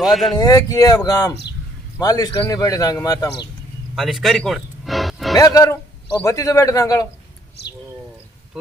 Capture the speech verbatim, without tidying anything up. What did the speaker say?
बादन एक ही है अब काम, मालिश करनी पड़े थांके माथा में। मालिश करी कौन? मैं करूं और भतीजो बैठो थांकड़ो। तू।